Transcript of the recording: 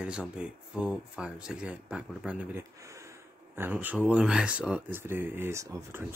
Zombie 4568 back with a brand new video. And I'm not sure what the rest of this video is of.